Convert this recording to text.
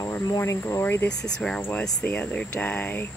Morning glory. This is where I was the other day.